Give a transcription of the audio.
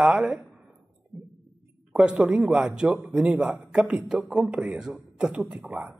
Questo linguaggio veniva capito, compreso da tutti quanti.